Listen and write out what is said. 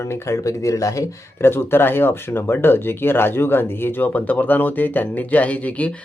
खालीलपैकी दिलेला आहे. तर याचं उत्तर आहे ऑप्शन नंबर ड, जे की राजीव गांधी हे जेव्हा पंतप्रधान होते, त्यांनी जे आहे जे की.